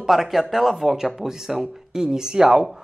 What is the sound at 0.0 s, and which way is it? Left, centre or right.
Speech, centre.